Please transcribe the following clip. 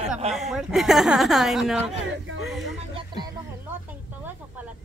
Ay, no. Yo mandé a traer los elotes y todo eso para la